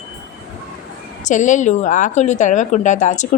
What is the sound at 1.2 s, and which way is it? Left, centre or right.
Speech, left.